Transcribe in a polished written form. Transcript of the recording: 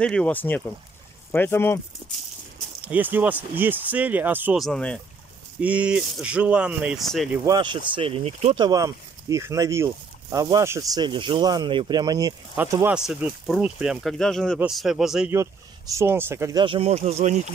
Цели у вас нету. Поэтому, если у вас есть цели осознанные и желанные цели, ваши цели, не кто-то вам их навил, а ваши цели желанные, прям они от вас идут, прут прям, когда же возойдет солнце, когда же можно звонить.